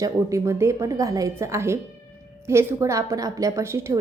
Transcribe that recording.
ओटीमध्ये पण घालायचं आहे. हे सुगड आपण आपल्यापाशी ठेवलं.